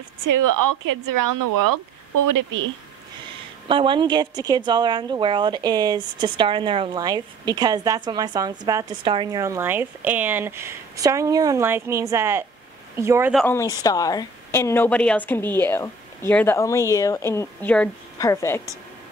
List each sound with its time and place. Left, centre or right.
0.2 s a woman's voice: right
3.6 s a woman's voice: centre